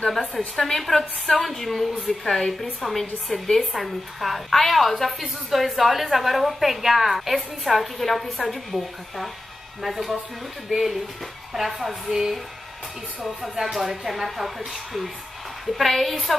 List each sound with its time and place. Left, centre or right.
0.1 s a woman's voice: centre
13.6 s a woman's voice: centre